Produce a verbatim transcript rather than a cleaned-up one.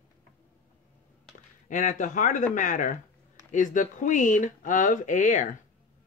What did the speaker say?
And at the heart of the matter is the Queen of Air.